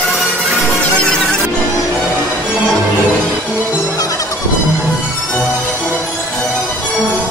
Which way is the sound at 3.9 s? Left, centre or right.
Left.